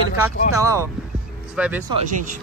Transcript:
Aquele cacto tá lá, ó. Você vai ver só, gente.